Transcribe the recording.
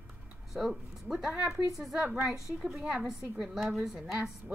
So with the High Priestess upright, she could be having secret lovers, and that's